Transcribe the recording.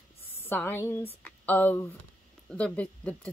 Signs of the